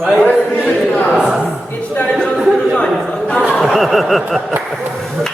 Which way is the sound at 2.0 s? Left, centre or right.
Left.